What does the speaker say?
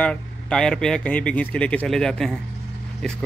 Tyre पे है, कहीं भी खींच के लेके चले जाते हैं इसको।